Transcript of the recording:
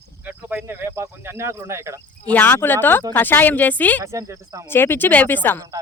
గట్లు పైన వేపాకు ఉంది, అన్ని ఆకులు ఉన్నాయి ఇక్కడ. ఈ ఆకులతో కషాయం చేసి కషాయం చేపిస్తాము. చేపిచ్చి వేపిస్తాము.